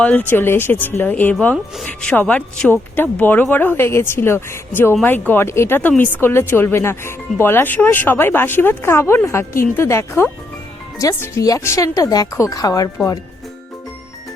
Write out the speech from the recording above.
চলে এসেছিল এবং সবার চোখটা বড় বড় হয়ে গেছিল যে ও মাই গড, এটা তো মিস করলে চলবে না। বলার সময় সবাই বাসি ভাত খাবো না, কিন্তু দেখো জাস্ট রিয়াকশনটা দেখো খাওয়ার পর।